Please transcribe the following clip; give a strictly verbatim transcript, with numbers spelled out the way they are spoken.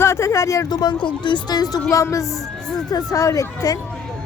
Zaten her yer duman koktu. Üstüne üstü kulağımızı da sağır ettin.